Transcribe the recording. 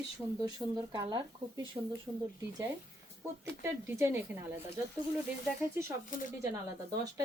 সুন্দর সুন্দর কালার, খুবই সুন্দর সুন্দর ডিজাইন, প্রত্যেকটা ডিজাইন এখানে আলাদা। যতগুলো ড্রেস দেখাচ্ছি সবগুলো ডিজাইন আলাদা। 10টা।